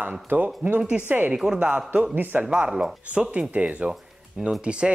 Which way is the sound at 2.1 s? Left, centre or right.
Right.